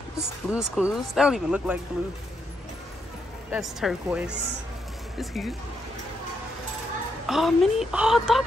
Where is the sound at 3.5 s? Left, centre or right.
Centre.